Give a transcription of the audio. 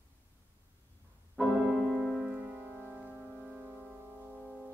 (no speech)